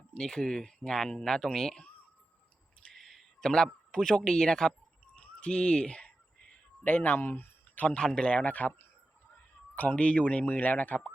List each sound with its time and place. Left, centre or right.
0.1 s speech: centre
2.9 s a sound: centre
3.9 s speech: centre
5.1 s a sound: centre
6.8 s speech: left
7.8 s a man's voice: left